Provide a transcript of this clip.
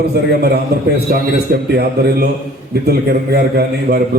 సరిగా మరి ఆంధ్రప్రదేశ్ కాంగ్రెస్ కమిటీ ఆధ్వర్యంలో మిత్రులు కిరణ్ గారు కానీ వారి.